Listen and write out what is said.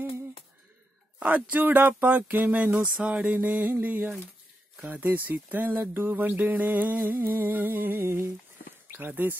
آ چوڑا پا کے مینوں ساڑنے لئی آئی، کاہدے سی تیں لڈو ونڈنے، کاہدے۔